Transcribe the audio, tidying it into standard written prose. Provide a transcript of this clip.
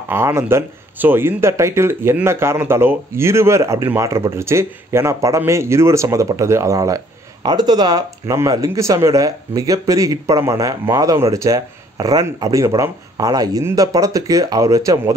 Anandan. So இந்த title என்ன காரணத்தாலோ இருவர் அப்படின்னு மாற்றப்பட்டுருச்சு. ஏன்னா படமே இருவர் சம்மந்தப்பட்டது. அதனால் அடுத்ததாக நம்ம லிங்குசாமியோட மிகப்பெரிய ஹிட் படமான மாதவ் நடித்த ரன் அப்படிங்கிற படம். ஆனால் இந்த படத்துக்கு அவர் வச்ச